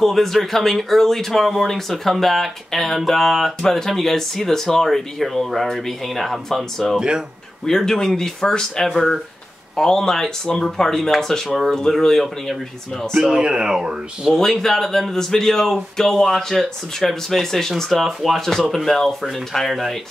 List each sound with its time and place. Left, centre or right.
0.0 s speech: centre
7.0 s speech: right
7.6 s speech: centre
13.2 s speech: centre
14.3 s speech: centre